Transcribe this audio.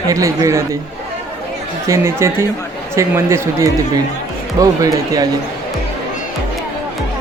એટલી જ ભીડ હતી, જે નીચેથી છેક મંદિર સુધી હતી ભીડ. બહુ ભીડ હતી આજે.